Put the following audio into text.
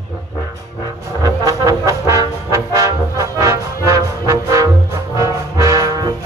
(no speech)